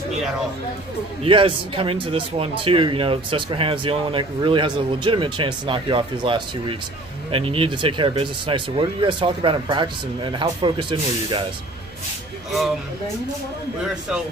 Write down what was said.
Speed at all. You guys come into this one too, you know, Susquehanna is the only one that really has a legitimate chance to knock you off these last 2 weeks, and you needed to take care of business tonight. So what did you guys talk about in practice, and how focused in were you guys? We were so